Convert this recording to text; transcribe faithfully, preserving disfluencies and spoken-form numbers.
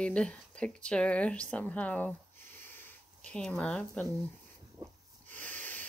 Picture somehow came up, and.